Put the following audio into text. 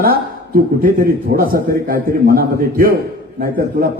तू कुठेतरी थोडासा तरी काहीतरी मनामध्ये ठेव, नाहीतर तुला.